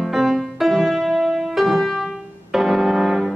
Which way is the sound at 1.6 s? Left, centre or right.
Centre.